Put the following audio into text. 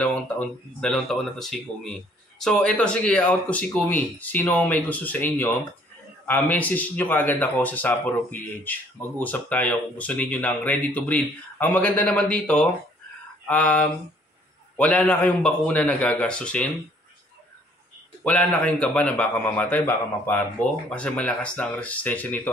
2 taon na to si Kumi. So, ito, sige, out ko si Kumi. Sino ang may gusto sa inyo? Message nyo kagad ako sa Sapporo PH. Mag-usap tayo kung gusto niyo ng ready to breed. Ang maganda naman dito, wala na kayong bakuna na gagastusin. Wala na kayong kaba na baka mamatay, baka maparbo, kasi malakas na ang resistensya nito.